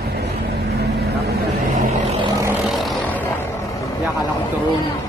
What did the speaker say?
Tapos hindi, akala ko turon.